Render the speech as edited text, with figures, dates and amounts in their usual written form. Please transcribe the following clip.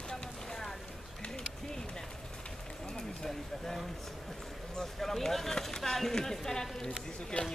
Cretina. Io non ci parlo, una scala. Nel senso che ogni